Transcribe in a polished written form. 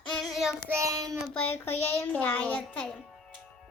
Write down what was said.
Yoksa elimi böyle koyayım ya Tamam. yatayım.